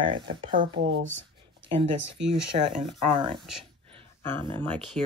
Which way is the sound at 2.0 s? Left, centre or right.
Right.